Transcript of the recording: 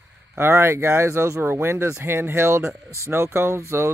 All right, guys, those were Winda's handheld snow cones.